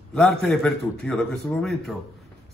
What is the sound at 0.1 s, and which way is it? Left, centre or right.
Speech, centre.